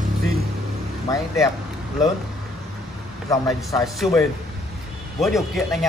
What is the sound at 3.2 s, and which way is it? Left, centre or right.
A man's voice, centre.